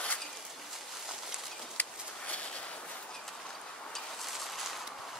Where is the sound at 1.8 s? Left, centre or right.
Left.